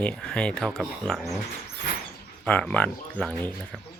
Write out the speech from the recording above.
ให้เท่ากับหลัง บ้านหลังนี้นะครับ